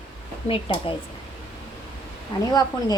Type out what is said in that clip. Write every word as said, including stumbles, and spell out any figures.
मीठ टाकायचं आणि वाफवून घ्यायचं.